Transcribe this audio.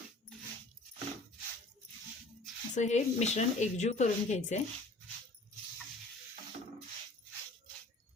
असं हे मिश्रण एकजीव करून घ्यायचं आहे.